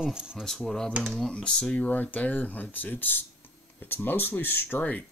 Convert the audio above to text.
That's what I've been wanting to see right there. It's mostly straight.